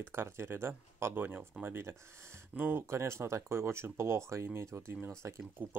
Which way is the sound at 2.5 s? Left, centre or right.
Right.